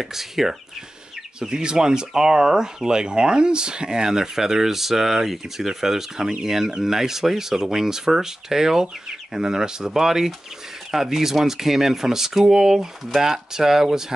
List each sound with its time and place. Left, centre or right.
0.0 s speech: centre
1.4 s speech: right; by 13.2 s centre
13.2 s speech: centre